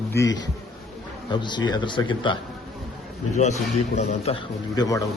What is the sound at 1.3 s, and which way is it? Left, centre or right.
A man's voice, centre.